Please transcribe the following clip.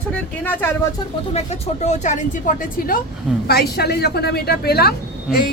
বছরের কেনা 4 বছর। প্রথমে একটা ছোট 4 ইঞ্চি পটে ছিল। 22 সালে যখন আমি এটা পেলাম, এই।